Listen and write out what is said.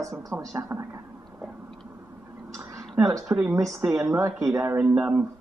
From Thomas Schafenacker. Now it looks pretty misty and murky there in